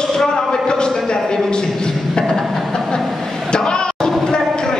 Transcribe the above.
Praat daar by Koosland Herlewingsentrum. Daar goed plek kry.